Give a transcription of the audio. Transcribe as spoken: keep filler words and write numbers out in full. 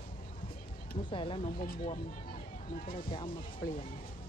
หนูใส่แล้วหนูบวมๆหนูก็เลยจะเอามาเปลี่ยน